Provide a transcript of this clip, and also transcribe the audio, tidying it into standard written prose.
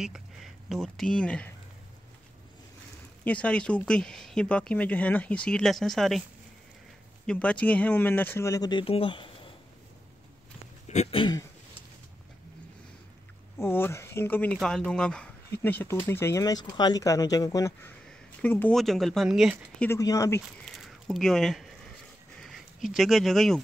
1 2 3 है, ये सारी सूख गई। ये बाकी में जो है ना ये सीडलेस हैं सारे, जो बच गए हैं वो मैं नर्सरी वाले को दे दूँगा और इनको भी निकाल दूँगा। अब इतने शतूत नहीं चाहिए, मैं इसको खाली कर रहा हूँ जगह को ना, क्योंकि बहुत जंगल बन गए। ये देखो यहाँ भी उगे हुए हैं, ये जगह जगह ही उगे।